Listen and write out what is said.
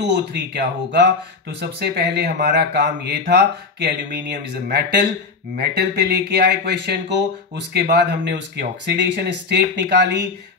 2O3 क्या होगा। तो सबसे पहले हमारा काम ये था कि aluminium is a metal, metal पे लेके आए क्वेश्चन को, उसके बाद हमने उसकी ऑक्सीडेशन स्टेट निकाली।